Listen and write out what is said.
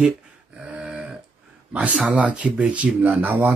မဆလခေတ်ပဲ ကြည့်မလား၊ နဝ